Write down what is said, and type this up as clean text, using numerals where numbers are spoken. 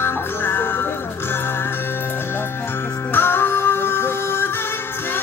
I love Pakistan.